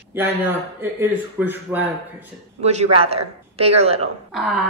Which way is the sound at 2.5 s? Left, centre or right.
Right.